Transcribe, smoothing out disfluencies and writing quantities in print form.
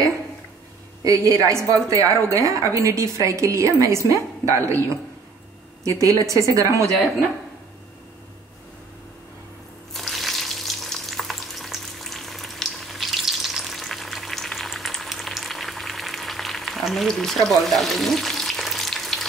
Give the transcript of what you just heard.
ये rice ball तैयार हो गए हैं। अब इन्हें डीप फ्राई के लिए मैं इसमें डाल रही हूँ। ये तेल अच्छे से गर्म हो जाए अपना। अब मैं ये दूसरा बॉल डाल रही हूँ।